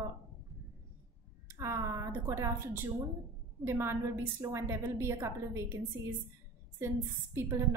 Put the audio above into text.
The quarter after June, demand will be slow and there will be a couple of vacancies since people have